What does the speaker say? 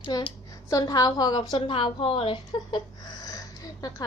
นะส้นเท้าพอกับส้นเท้าพ่อเลย นะคะ